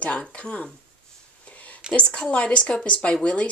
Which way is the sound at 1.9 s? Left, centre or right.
Left.